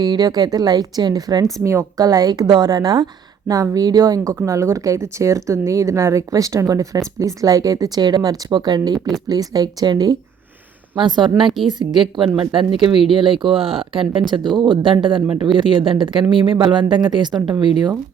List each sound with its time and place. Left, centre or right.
0.0 s a woman's voice: right
1.5 s speech: right
2.5 s a woman's voice: right
10.9 s a woman's voice: right
14.3 s a woman's voice: right